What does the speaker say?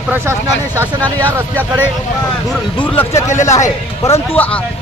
प्रशासनाने, शासनाने या रस्त्याकडे दुर्लक्ष केलेलं आहे, परंतु.